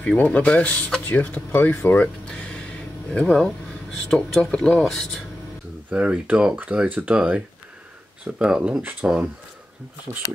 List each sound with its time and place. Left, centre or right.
0.0 s speech: centre
2.2 s a sound: centre
3.1 s speech: centre
5.9 s speech: centre